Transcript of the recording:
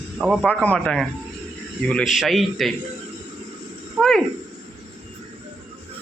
அவ பார்க்க மாட்டாங்க. இவ்வளோ ஷை டைப். ஓய்.